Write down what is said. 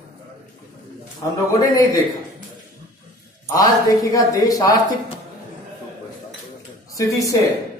हम लोगों ने नहीं देखा। आज देखिएगा देश आर्थिक स्थिति से।